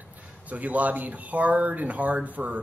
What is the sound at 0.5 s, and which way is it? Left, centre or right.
Speech, right.